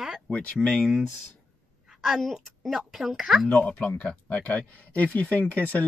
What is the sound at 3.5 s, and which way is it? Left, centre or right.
Speech, left.